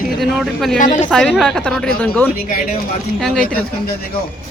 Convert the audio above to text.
ಇದು ನೋಡ್ರಿ, ಅಲ್ಲಿ 8,000 ಹೇಳಕತ್ತಾರ ನೋಡ್ರಿ. ಇದೊಂದು ಗೌನ್ ಹೆಂಗೈತ್ರಿ?